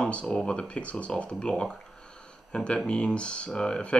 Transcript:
Over the pixels of the block, and that means